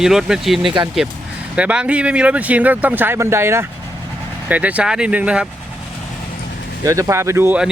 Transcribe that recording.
มีรถ machine ในการเก็บ แต่บางที่ไม่มีรถ machine ก็ต้องใช้บันไดนะ แต่จะช้านิดนึงนะครับ เดี๋ยวจะพาไปดูอัน